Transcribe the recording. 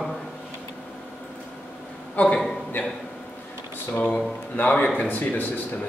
Okay, yeah. So now you can see the system.